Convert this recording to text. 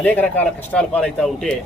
అనేక రకాల కష్టాల పాలవుతా ఉంటే.